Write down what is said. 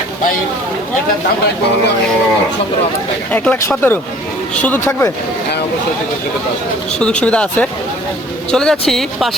ভাই, এটার দাম রাখবো হলো 1,17,000 টাকা। 1,17,000। সুযোগ থাকবে? হ্যাঁ, অবশ্যই সুযোগ সুবিধা আছে। সুযোগ সুবিধা আছে। চলে যাচ্ছি পাশে।